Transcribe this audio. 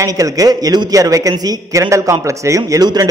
மெக்கானிக்கலுக்கு 76 vacancy கிரண்டல் காம்ப்ளெக்ஸ்லையும், 72.